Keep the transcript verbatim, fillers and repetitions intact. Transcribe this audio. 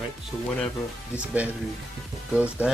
Right, so whenever this battery goes down,